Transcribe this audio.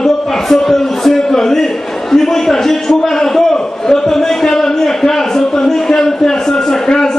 Passou pelo centro ali e muita gente, governador, eu também quero a minha casa, eu também quero ter acesso à casa.